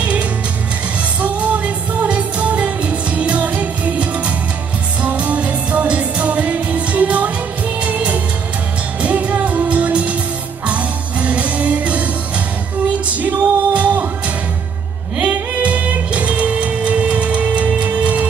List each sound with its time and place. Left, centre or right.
0.0 s music: right
13.1 s music: right